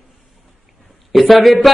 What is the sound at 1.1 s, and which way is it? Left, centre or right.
Speech, centre.